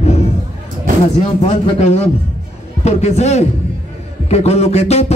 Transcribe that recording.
Me hacían falta, cabrón, porque sé que con lo que topa.